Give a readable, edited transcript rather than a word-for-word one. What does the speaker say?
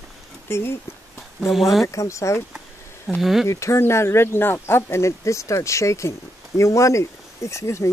Thingy, the water comes out. You turn that red knob up and it just starts shaking. You want it, excuse me.